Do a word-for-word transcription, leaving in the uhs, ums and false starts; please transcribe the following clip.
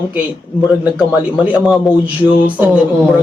Kay murag nagkamali-mali ang mga modules and then Oo. murag.